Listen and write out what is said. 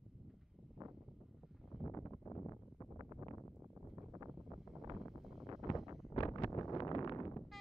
(no speech)